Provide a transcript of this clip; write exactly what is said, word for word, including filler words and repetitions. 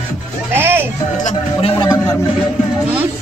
Hey! Wait lang, kunin mo na bag mo, Armin. Hmm?